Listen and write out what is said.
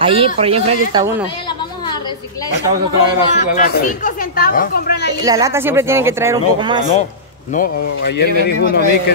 Ahí, por ahí enfrente está uno. La vamos a reciclar. Vamos a traer la lata. 5 centavos compran la libra. La lata siempre tienen que traer un poco más. No, no, ayer me dijo uno a mí que